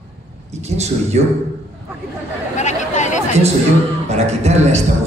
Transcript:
¿Y quién soy yo? ¿Quién soy yo para quitarle a esta mujer?